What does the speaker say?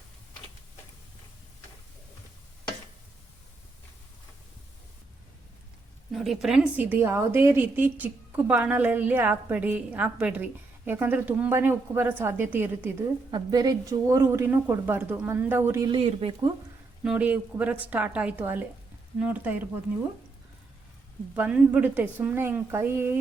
ನೋಡಿ ಫ್ರೆಂಡ್ಸ್, ಇದು ಯಾವುದೇ ರೀತಿ ಚಿಕ್ಕ ಬಾಣಲಲ್ಲಿ ಹಾಕ್ಬೇಡ್ರಿ, ಯಾಕಂದರೆ ತುಂಬಾ ಉಕ್ಕು ಬರೋ ಸಾಧ್ಯತೆ ಇರುತ್ತೆ ಇದು. ಅದು ಬೇರೆ ಜೋರು ಉರಿನೂ ಕೊಡಬಾರ್ದು, ಮಂದ ಉರಿಲೂ ಇರಬೇಕು. ನೋಡಿ, ಉಕ್ಕು ಬರೋಕ್ಕೆ ಸ್ಟಾರ್ಟ್ ಆಯಿತು ಅಲ್ಲೇ, ನೋಡ್ತಾ ಇರ್ಬೋದು ನೀವು. ಬಂದ್ಬಿಡುತ್ತೆ ಸುಮ್ಮನೆ ಹಿಂಗೆ ಕೈ.